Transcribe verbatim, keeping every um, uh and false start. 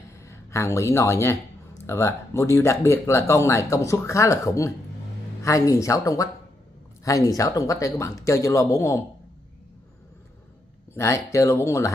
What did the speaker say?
Hàng Mỹ nòi nha. Và một điều đặc biệt là con này công suất khá là khủng này, hai nghìn sáu trăm oát, hai nghìn sáu trăm oát đây các bạn chơi cho loa bốn ôm. Đấy, chơi loa bốn ôm là.